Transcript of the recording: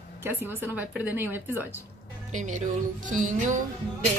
Que assim você não vai perder nenhum episódio. Primeiro lookinho.